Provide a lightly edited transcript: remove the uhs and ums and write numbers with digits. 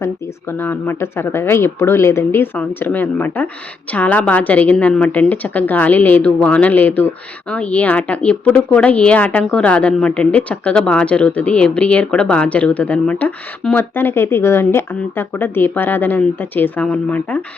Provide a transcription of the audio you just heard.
అని తీసుకున్నాం అనమాట. సరదాగా ఎప్పుడూ లేదండి, ఈ సంవత్సరమే అనమాట. చాలా బాగా జరిగింది అనమాట అండి. చక్కగా గాలి లేదు, వాన లేదు, ఎప్పుడు కూడా ఏ ఆటంకం రాదనమాట అండి. చక్కగా బాగా జరుగుతుంది, ఎవ్రీ ఇయర్ కూడా బాగా జరుగుతుంది అనమాట. మొత్తానికైతే ఇదిగోండి అంతా కూడా దీపారాధన అంతా చేసామన్నమాట.